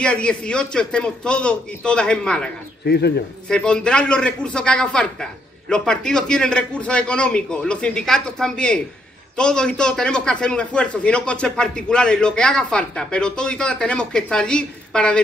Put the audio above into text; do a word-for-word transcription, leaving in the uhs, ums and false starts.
Día dieciocho estemos todos y todas en Málaga. Sí, señor. Se pondrán los recursos que haga falta. Los partidos tienen recursos económicos, los sindicatos también. Todos y todos tenemos que hacer un esfuerzo, si no coches particulares, lo que haga falta. Pero todos y todas tenemos que estar allí para